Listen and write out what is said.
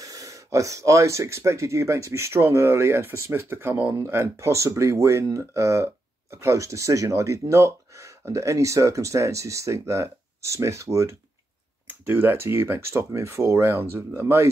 I expected Eubank to be strong early and for Smith to come on and possibly win a close decision. I did not, under any circumstances, think that Smith would do that to Eubank, stop him in 4 rounds.